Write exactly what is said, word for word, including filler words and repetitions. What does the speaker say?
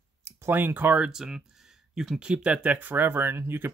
playing cards, and you can keep that deck forever, and you could